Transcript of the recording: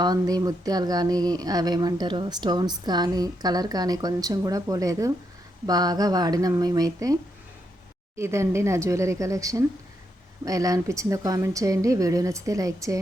బాగుంది. ముత్యాలు కానీ అవేమంటారు స్టోన్స్ కానీ కలర్ కానీ కొంచెం కూడా పోలేదు. బాగా వాడినాం మేమైతే. ఇదండి నా జ్యువెలరీ కలెక్షన్. ఎలా అనిపించిందో కామెంట్ చేయండి. వీడియో నచ్చితే లైక్ చేయండి.